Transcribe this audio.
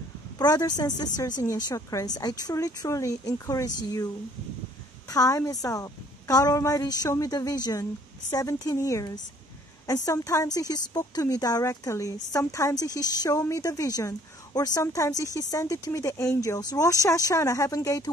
Brothers and sisters in Yeshua Christ, I truly, truly encourage you. Time is up. God Almighty showed me the vision 17 years. And sometimes He spoke to me directly. Sometimes He showed me the vision. Or sometimes He sent it to me the angels. Rosh Hashanah, Heaven Gate.